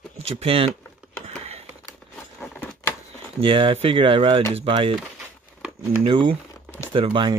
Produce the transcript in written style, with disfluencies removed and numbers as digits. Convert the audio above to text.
Japan. Yeah, I figured I'd rather just buy it new instead of buying a